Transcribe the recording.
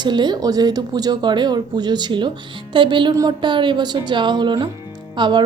ছেলে, ও যেহেতু পুজো করে, ওর পুজো ছিল, তাই বেলুড় মঠটা আর এবছর যাওয়া হলো না। আবার।